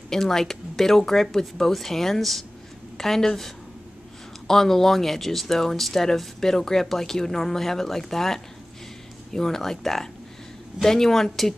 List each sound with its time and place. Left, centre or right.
0.1 s speech: centre